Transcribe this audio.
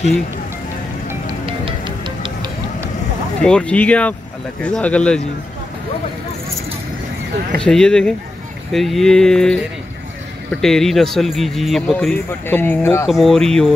ठीक और ठीक है आप? जज़ाकल्लाह जी। अच्छा ये देखें, फिर ये पटेरी नस्ल की जी ये बकरी कमोरी और।